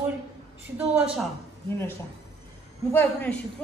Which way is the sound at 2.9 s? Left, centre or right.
Centre.